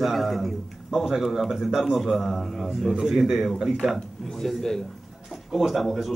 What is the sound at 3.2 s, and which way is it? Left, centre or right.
A man's voice, centre.